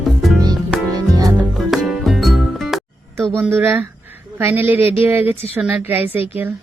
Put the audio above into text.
মেয়েকে কোলে নিয়ে আদর করছে। তো বন্ধুরা, ফাইনালি রেডি হয়ে গেছে সোনার ট্রাইসাইকেল।